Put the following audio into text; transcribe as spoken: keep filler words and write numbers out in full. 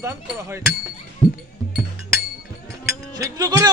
দান করা হয়নি। শীঘ্র করে।